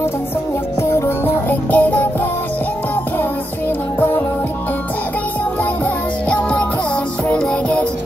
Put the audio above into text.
전속력으로 너에게 갈까. Chemistry 넌 몰입해 지금. You're my crush, you're my crush. 내게.